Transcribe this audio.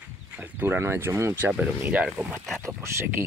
La altura no ha hecho mucha, pero mirar cómo está todo por sequí.